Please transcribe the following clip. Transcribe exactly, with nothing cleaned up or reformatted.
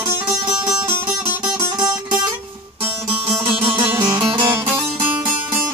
(no speech)